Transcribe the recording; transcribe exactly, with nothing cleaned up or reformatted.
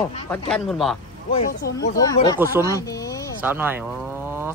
ขอนแก่นพุ่นบ่ โอ้ย โกสุม โอ้โกสุม สาวน้อยโอ้